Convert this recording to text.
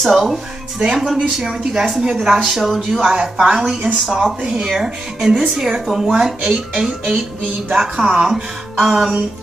So today I'm going to be sharing with you guys some hair that I showed you. I have finally installed the hair, and this hair from 1888weave.com.